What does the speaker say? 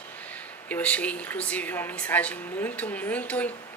Eu achei, inclusive, uma mensagem muito, muito